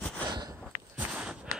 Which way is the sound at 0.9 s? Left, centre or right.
Centre.